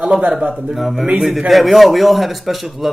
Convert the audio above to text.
I love that about them. They're amazing parents. We all have a special love.